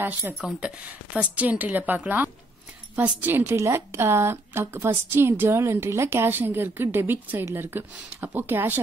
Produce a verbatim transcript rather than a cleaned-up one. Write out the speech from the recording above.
Cash account first என்ட்ரியில் பார்க்கலாம். First என்ட்ரியில் first Journal என்ட்ரியில் cash எங்கே இருக்குது? டெபிட் சைடில் இருக்குது. அப்போது கேஷ்.